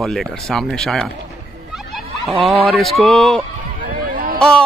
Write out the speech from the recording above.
Ball लेकर सामने शायान और इसको।